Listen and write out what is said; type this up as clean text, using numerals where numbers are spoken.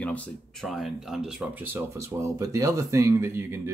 You can obviously try and undisrupt yourself as well. But the other thing that you can do